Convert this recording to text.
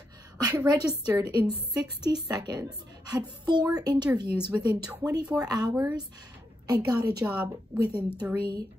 I registered in 60 seconds, had 4 interviews within 24 hours, and got a job within 3